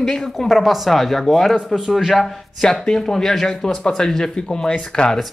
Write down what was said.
Ninguém quer comprar passagem. Agora as pessoas já se atentam a viajar, então as passagens já ficam mais caras.